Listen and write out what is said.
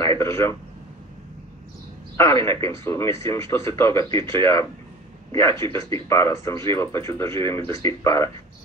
Najdržem. Ali neka im su, mislim, što se toga tiče, ja ću i bez tih para, sam živo, pa ću da živim i bez tih para.